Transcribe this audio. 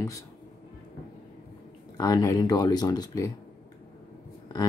And head into always on display.